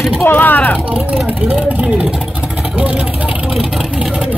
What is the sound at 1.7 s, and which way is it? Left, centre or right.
Speech, right.